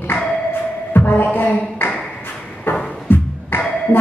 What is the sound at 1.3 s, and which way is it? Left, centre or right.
Speech, left.